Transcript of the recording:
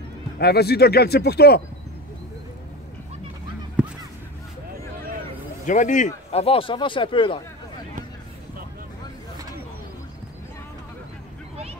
Ah, vas-y, Dogan, c'est pour toi. Giovanni, avance, avance un peu là.